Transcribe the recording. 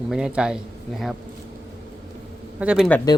ผมไม่แน่ใจนะครับ น่าจะเป็นแบตเดิม.